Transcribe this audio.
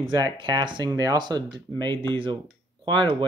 Exact casting. They also made these quite a